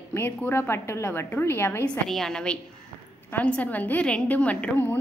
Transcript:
மேற்கூறப்பட்டுள்ளவற்றுள் எவை சரியானவை? ஆன்சர் வந்து 2 மற்றும் 3.